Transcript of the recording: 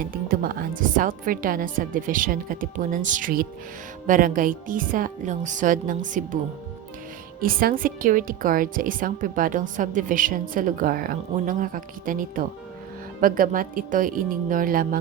Dumaan sa South Verdana Subdivision, Katipunan Street, Barangay Tisa, Lungsod ng Cebu. Isang security guard sa isang pribadong subdivision sa lugar ang unang nakakita nito. Bagamat ito'y inignore lamang.